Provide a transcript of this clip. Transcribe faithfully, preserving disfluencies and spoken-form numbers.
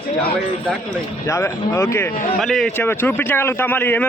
యాభై దాకా ఉన్నాయి. యాభై, ఓకే. మళ్ళీ చె- చూపించగలుగుతా మళ్ళీ ఏమేమి?